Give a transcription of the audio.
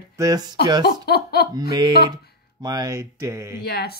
This just made my day. Yes.